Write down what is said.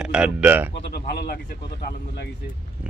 আড্ডা। কতটা ভালো লাগিছে, কতটা আনন্দ লাগিছে।